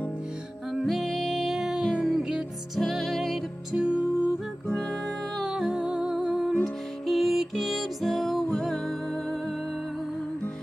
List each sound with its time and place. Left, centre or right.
0.7 s music: centre
3.7 s music: centre
4.6 s music: centre
5.0 s music: centre